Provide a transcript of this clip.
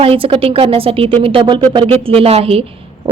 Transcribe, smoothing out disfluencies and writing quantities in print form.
बाहीचं cutting करण्यासाठी इथे मी double paper घेतलेला आहे.